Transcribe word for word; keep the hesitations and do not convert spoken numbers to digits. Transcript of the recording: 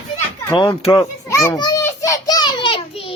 Tamam tamam tamam.